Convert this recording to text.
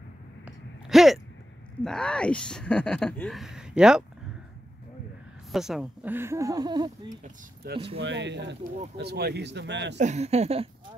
Hit. Nice. Yep. Awesome. That's why he's the master.